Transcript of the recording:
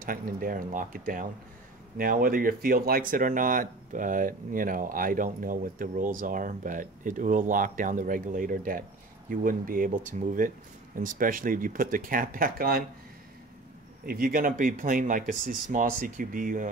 Tighten in there and lock it down. Now, whether your field likes it or not, but you know, I don't know what the rules are, but it will lock down the regulator that you wouldn't be able to move it. And especially if you put the cap back on. If you're gonna be playing like a small CQB.